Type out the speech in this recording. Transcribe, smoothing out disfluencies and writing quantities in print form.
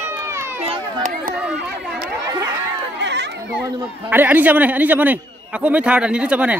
Are, ani chap mane, ani chap mane. Ako mai third ani chap mane.